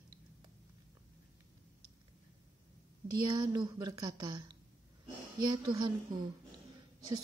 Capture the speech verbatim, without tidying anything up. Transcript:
Dia Nuh berkata, Ya Tuhanku,